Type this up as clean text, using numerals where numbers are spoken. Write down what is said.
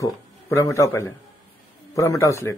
पूरा मिटाओ, पहले पूरा मिटाओ स्लेट।